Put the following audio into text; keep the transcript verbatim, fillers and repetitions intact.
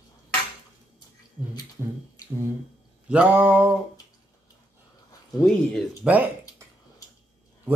Mm, mm, mm. Y'all, we is back.